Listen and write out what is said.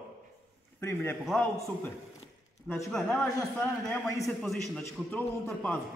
Primi lijepo glavu, super. Znači, gledaj, najvažnija stvar je da imamo inside position, znači kontrolu unutar pazuha.